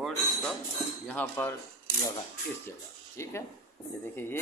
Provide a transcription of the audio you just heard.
इसका यहाँ पर लगाएं इस जगह, ठीक है। ये देखिए ये।